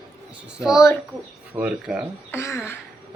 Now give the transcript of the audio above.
ఫోర్కు. ఫోర్కా?